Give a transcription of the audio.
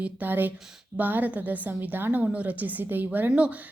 ಭಾರತದ ಸಂವಿಧಾನವನ್ನು ರಚಿಸಿದ ಇವರನ್ನು.